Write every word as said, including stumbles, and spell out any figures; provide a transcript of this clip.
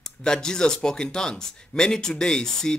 That Jesus spoke in tongues. Many today see